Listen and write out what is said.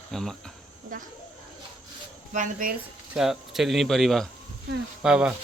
ஆமாம். இந்தா. இப்போ அந்த பேர். சரி, நீ பறி, வா வா வா.